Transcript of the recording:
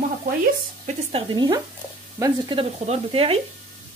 كويس بتستخدميها. بنزل كده بالخضار بتاعي.